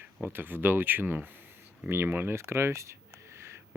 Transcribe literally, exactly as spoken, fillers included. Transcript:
От так вдалечину мінімальна яскравість.